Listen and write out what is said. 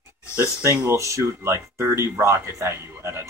This thing will shoot like 30 rockets at you at a